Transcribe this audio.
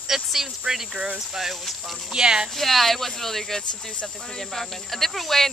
It seems pretty gross, but it was fun. Yeah. Yeah, it was really good to do something for the environment. A different way and